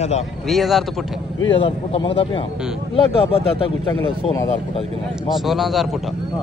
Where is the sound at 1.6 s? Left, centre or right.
Centre.